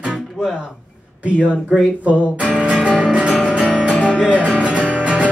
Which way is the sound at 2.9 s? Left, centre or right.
Centre.